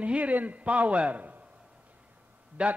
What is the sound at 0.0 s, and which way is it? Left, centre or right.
A man's voice, right.